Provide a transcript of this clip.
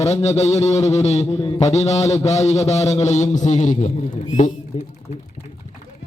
നിറഞ്ഞ കയ്യടിയോടുകൂടി 14 കായിക താരങ്ങളെയും സ്വീകരിക്കുക.